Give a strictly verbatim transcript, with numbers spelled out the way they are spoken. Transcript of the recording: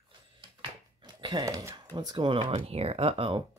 Okay, what's going on here? Uh-oh.